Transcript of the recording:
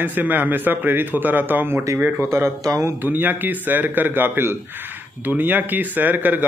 से मैं हमेशा प्रेरित होता रहता हूँ, मोटिवेट होता रहता हूँ। दुनिया की सैर कर गाफिल, दुनिया की सैर कर।